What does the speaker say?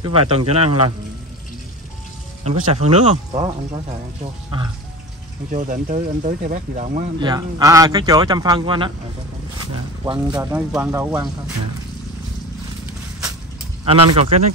Cứ vài tuần cho nó ăn lần. Anh có xài phân nước không? Có, anh có xài ăn xô. À. Ăn xô thì anh tưới theo bát gì động á. Dạ. À, cái chỗ chăm phân của anh á. Dạ. Quăng ra nó quăng đâu có quăng không. Dạ. Anh còn cái.